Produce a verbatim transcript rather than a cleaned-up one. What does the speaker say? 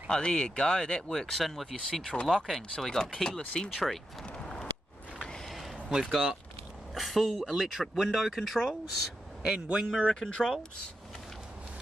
Oh, there you go, that works in with your central locking. So we got keyless entry. We've got full electric window controls and wing mirror controls.